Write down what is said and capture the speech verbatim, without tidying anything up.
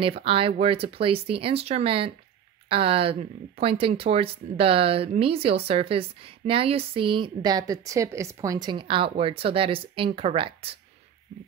If I were to place the instrument uh, pointing towards the mesial surface, now you see that the tip is pointing outward, so that is incorrect.